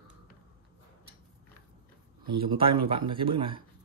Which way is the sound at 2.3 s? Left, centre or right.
Centre.